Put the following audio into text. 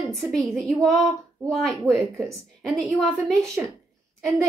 To be, that you are light workers and that you have a mission, and that